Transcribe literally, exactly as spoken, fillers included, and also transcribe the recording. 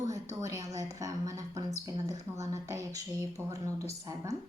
Друга теорія Ледве мене, в принципі, надихнула на те, якщо я її поверну до себе.